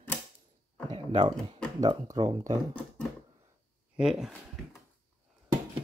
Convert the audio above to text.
នេះដោតនេះដោតក្រោមទៅ។ អូខេ។